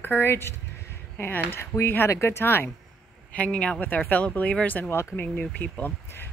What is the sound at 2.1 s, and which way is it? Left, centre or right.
Speech, left.